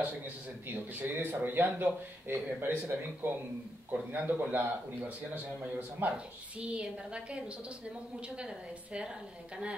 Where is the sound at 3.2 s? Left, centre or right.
Right.